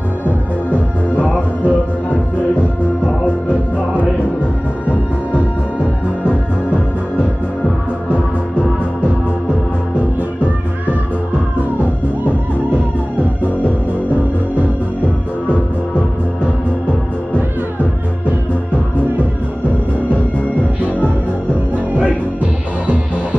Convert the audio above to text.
Marks the passage of the time.